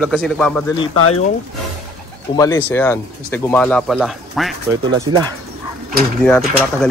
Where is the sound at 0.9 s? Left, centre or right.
Left.